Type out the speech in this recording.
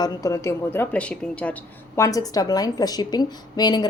699 ரூபா plus shipping charge. 1699 plus shipping. வேணுங்கிற.